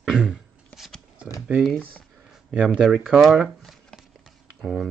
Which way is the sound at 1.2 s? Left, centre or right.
Right.